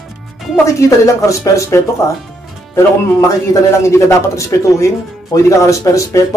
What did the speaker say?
Kung makikita nilang karespe-respeto ka, pero kung makikita nilang hindi ka dapat respetuhin o hindi ka karespe-respeto,